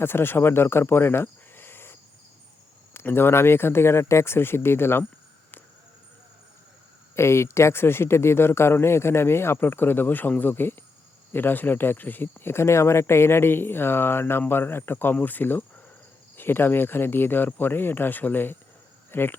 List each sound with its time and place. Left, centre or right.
0.0 s speech: left
7.2 s speech: left